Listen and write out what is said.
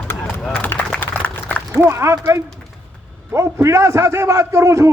હું આ કઈ બહુ પીડા સાથે વાત કરું છું.